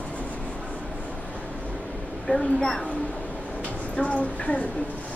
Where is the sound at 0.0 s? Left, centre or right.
Left.